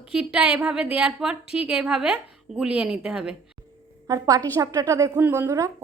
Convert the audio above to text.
ক্ষীরটা এভাবে দেওয়ার পর ঠিক এভাবে গুলিয়ে নিতে হবে। আর পাটিসাপটাটা দেখুন বন্ধুরা।